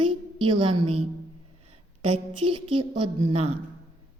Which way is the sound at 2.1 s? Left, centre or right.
Right.